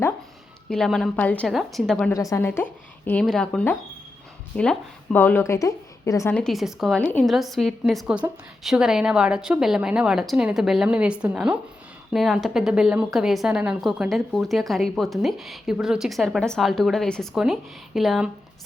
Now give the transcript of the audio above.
ఇలా మనం పల్చగా చింతపండు రసాన్ని అయితే ఏమి రాకుండా ఇలా బౌల్లోకి అయితే ఈ రసాన్ని తీసేసుకోవాలి. ఇందులో స్వీట్నెస్ కోసం షుగర్ అయినా వాడచ్చు, బెల్లం అయినా వాడచ్చు. నేనైతే బెల్లంని వేస్తున్నాను. నేను అంత పెద్ద బెల్లం ముక్క వేసానని అనుకోకుండా అది పూర్తిగా కరిగిపోతుంది. ఇప్పుడు రుచికి సరిపడా సాల్ట్ కూడా వేసేసుకొని ఇలా.